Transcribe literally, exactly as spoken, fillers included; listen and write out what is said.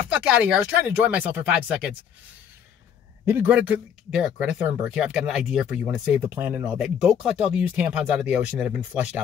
Fuck out of here. I was trying to enjoy myself for five seconds. Maybe Greta could, there, Greta Thunberg, here, I've got an idea for you. You want to save the planet and all that. Go collect all the used tampons out of the ocean that have been flushed out.